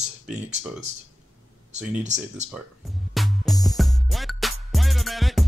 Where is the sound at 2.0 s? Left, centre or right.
Centre.